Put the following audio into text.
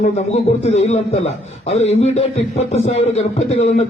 ನಮಗೂ ಗುರ್ತಿದೆ, ಇಲ್ಲ ಅಂತಲ್ಲ. ಆದ್ರೆ ಇಮಿಡಿಯೇಟ್ 20,000 ಗಣಪತಿಗಳನ್ನ.